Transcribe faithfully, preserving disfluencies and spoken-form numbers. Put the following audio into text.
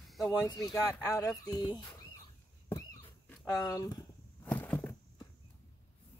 The ones we got out of the um,